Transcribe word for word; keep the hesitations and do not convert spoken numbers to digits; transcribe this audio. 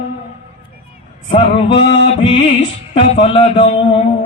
సర్వాభీష్టఫలదం.